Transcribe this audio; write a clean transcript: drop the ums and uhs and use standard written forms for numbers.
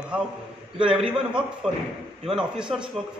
How? Because everyone worked for him, even officers worked.